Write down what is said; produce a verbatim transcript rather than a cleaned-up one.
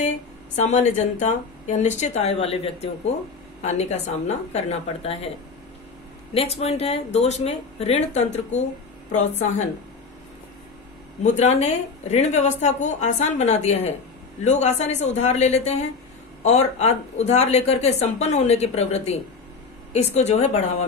सामान्य जनता या निश्चित आय वाले व्यक्तियों को हानि का सामना करना पड़ता है। नेक्स्ट पॉइंट है दोष में ऋण तंत्र को प्रोत्साहन। मुद्रा ने ऋण व्यवस्था को आसान बना दिया है। लोग आसानी से उधार ले लेते हैं और उधार लेकर के संपन्न होने की प्रवृत्ति, इसको जो है बढ़ावा।